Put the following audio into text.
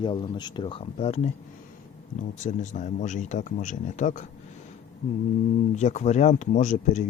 Заявлено 4 амперний. Ну, це не знаю, може і так, може і не так. Як варіант, може перевірити.